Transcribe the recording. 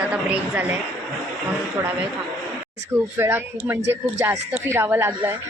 आता ब्रेक झालाय म्हणून थोडा वेळ थांबलो. खूप वेळा, खूप म्हणजे खूप जास्त फिरावं लागलं आहे.